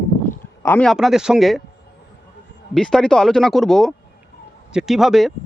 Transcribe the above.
আমি আপনাদের সঙ্গে বিস্তারিত আলোচনা করব যে কিভাবে।